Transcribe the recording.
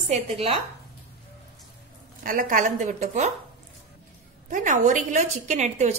சேர்த்துக்கலாம். நல்லா கலந்து விட்டுப்போம். இப்போ நான் 1 கிலோ சிக்கன் எடுத்து வச்சு.